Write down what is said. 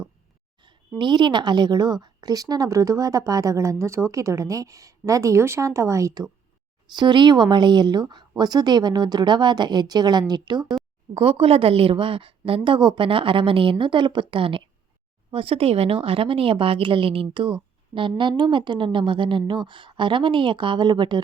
ನೀರಿನ ಅಲೆಗಳು ಕೃಷ್ಣನ ಮೃದುವಾದ ಪಾದಗಳನ್ನು ಸೋಕಿದೊಡನೆ ನದಿಯು ಶಾಂತವಾಯಿತು. ಸುರಿಯುವ ಮಳೆಯಲ್ಲೂ ವಸುದೇವನು ದೃಢವಾದ ಹೆಜ್ಜೆಗಳನ್ನಿಟ್ಟು ಗೋಕುಲದಲ್ಲಿರುವ ನಂದಗೋಪನ ಅರಮನೆಯನ್ನು ತಲುಪುತ್ತಾನೆ. ವಸುದೇವನು ಅರಮನೆಯ ಬಾಗಿಲಲ್ಲಿ ನಿಂತು, ನನ್ನನ್ನು ಮತ್ತು ನನ್ನ ಮಗನನ್ನು ಅರಮನೆಯ ಕಾವಲುಭಟರು.